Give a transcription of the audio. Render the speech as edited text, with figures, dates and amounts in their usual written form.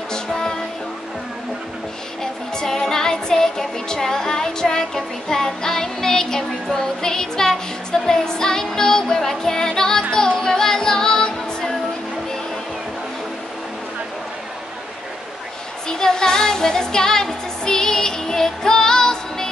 Try. Every turn I take, every trail I track, every path I make, every road leads back to the place I know where I cannot go, where I long to be. See the line where the sky meets the sea, it calls me.